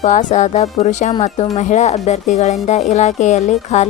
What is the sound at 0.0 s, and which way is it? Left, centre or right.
Speech, left.